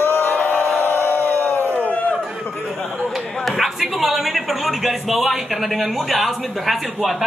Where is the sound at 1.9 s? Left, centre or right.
Left.